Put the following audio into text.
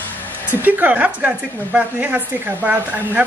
To pick up. I have to go and take my bath. He has to take her bath. I'm